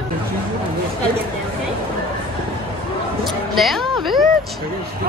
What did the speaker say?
Caliente, okay? Damn, bitch.